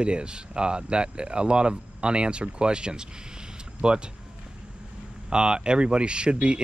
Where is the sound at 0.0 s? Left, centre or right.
Right.